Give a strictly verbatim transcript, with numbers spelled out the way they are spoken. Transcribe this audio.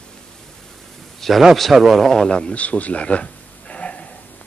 Janob Sarvari olamning so'zlari.